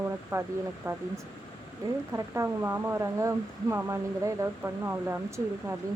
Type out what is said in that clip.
உனக்கு பாதி எனக்கு பாதின்னு சொல்லி. கரெக்டாக அவங்க மாமா வராங்க. மாமா நீங்கள் தான் ஏதாவது பண்ணணும், அவளை அமுச்சு விடுங்க அப்படின்னு.